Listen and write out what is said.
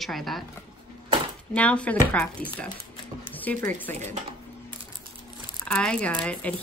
Try that. Now for the crafty stuff. Super excited. I got